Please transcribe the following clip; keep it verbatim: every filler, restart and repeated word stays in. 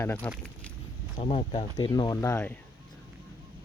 นะครับ สามารถกางเต็นท์นอนได้